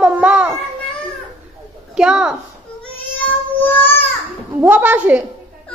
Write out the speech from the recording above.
मम्मा क्या बुआ पास है?